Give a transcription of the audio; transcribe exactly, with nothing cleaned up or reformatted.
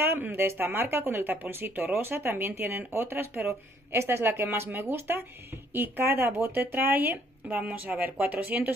De esta marca con el taponcito rosa. También tienen otras, pero esta es la que más me gusta. Y cada bote trae, vamos a ver, cuatrocientos.